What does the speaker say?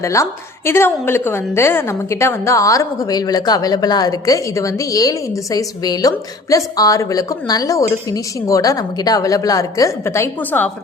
இதில் உங்களுக்கு வந்து நம்மக்கிட்ட வந்து ஆறுமுக வேல் விளக்கு அவைலபிளாக இருக்குது. இது வந்து 7 இன்ச்சு சைஸ் வேலும் ப்ளஸ் 6 விளக்கும் நல்ல ஒரு ஃபினிஷிங்கோட நம்மக்கிட்ட அவைலபிளாக இருக்குது. இப்போ தைப்பூசம் ஆஃபர்.